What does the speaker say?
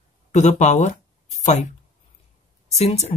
to the power 5. Since